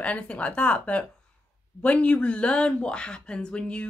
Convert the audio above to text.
Anything like that. But when you learn what happens, when you